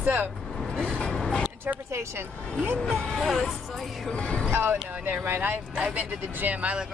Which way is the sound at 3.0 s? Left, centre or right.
Centre.